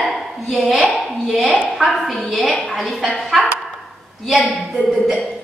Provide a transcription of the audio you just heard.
ياء ياء، حرف الياء عليه فتحة، يد د د.